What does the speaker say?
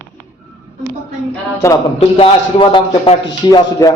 चला, पण तुमचा आशीर्वाद आमच्या पाठीशी असू द्या.